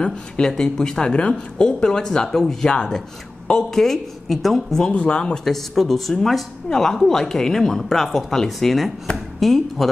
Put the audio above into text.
Ele atende por Instagram ou pelo WhatsApp, é o Jader. Ok? Então vamos lá mostrar esses produtos, mas já larga o like aí, né, mano? Pra fortalecer, né? E roda.